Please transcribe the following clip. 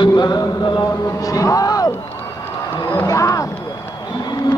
Oh! God!